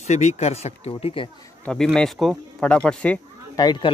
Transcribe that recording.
से भी कर सकते हो, ठीक है। तो अभी मैं इसको फटाफट से टाइट कर।